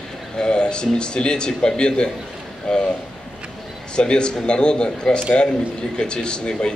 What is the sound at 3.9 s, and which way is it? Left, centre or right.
A man's voice, left.